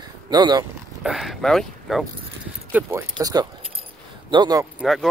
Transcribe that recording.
No, no. Maui? No. Good boy. Let's go. No, no. Not going.